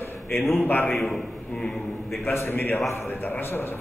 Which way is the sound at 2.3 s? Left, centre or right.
Left.